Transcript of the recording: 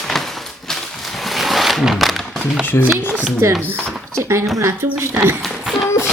Zum schönen Zingsten. Ay, naman na, Zumstein.